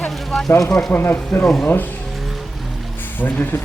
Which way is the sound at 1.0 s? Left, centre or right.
Left.